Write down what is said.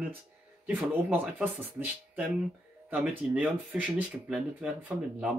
Die von oben auch etwas das Licht dämmen, damit die Neonfische nicht geblendet werden von den Lampen.